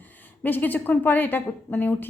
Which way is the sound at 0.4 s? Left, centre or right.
Left.